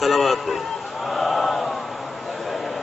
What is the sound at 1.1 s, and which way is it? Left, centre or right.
Chant, centre.